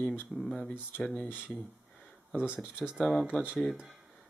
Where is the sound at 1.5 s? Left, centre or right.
Centre.